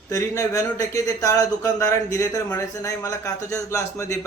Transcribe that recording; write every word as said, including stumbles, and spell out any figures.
तरी नव्याण्णव टक्के ते टाळा दुकानदाराने दिले तर म्हणायचं नाही, मला काचाच्याच ग्लासमध्ये.